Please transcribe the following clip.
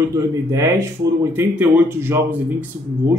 2010, foram 88 jogos e 25 gols.